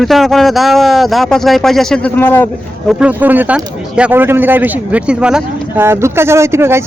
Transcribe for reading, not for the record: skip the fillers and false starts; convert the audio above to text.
मित्रांनो, कोणाला 10 10 5 गाई पाहिजे असेल तर तुम्हाला उपलब्ध करून देतात. या क्वालिटीमध्ये गाई भेटतील तुम्हाला. दूध काय चालू आहे तिकडे गाईचं?